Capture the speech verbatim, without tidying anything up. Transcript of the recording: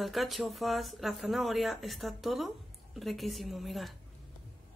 Alcachofas, la zanahoria, está todo riquísimo, mirad.